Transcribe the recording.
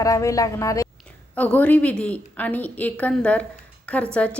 करावे लागणारे अघोरी विधी आणि एकंदर खर्चाची.